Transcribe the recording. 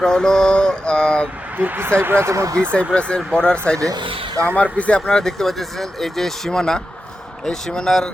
হলো তুর্কি সাইপ্রাস এবং গ্রিস সাইপ্রাসের বর্ডার সাইডে। তো আমার পিছে আপনারা দেখতে পাচ্ছেন এই যে সীমানা, এই সীমানার।